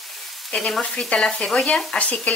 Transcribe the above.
Tenemos frita la cebolla, así que